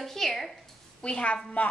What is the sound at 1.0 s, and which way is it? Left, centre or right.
Speech, left.